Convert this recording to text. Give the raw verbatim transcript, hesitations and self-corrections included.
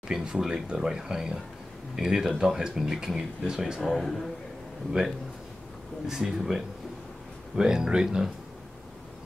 Painful leg, the right hind. Uh. You can see the dog has been licking it, that's why it's all wet. You see, wet, wet and red now.